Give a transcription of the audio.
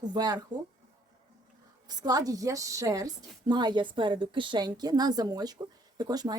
Верху. В складі є шерсть, має спереду кишеньки на замочку, також має.